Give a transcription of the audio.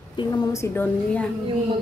Tingnan mo si Donya.